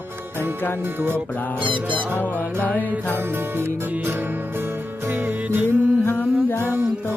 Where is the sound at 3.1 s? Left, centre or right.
Right.